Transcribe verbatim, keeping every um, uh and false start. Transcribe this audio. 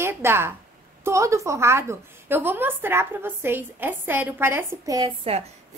Seda, todo forrado. Eu vou mostrar pra vocês, é sério, parece peça.